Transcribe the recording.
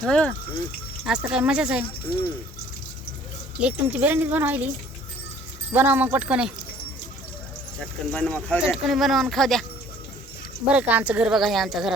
होय हो. आज तर काय मजाच आहे. लेक तुमची बिर्याणीच बनवायली. बनवा मग पटकन. चटकन बनवा, खाऊ द्या. चटकन बनवा आणि खाऊ द्या. बरं का, आमचं घर बघा, हे आमच्या घरात.